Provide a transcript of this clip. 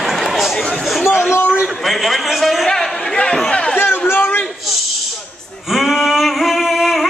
Come on, Lori. Wait, you ready for this right here? Get him, Lori.